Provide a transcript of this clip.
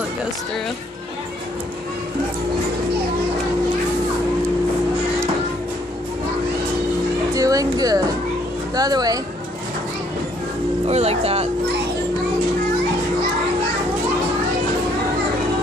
It goes through. Doing good. The other way. Or like that.